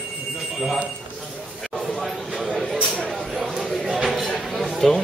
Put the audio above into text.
Então,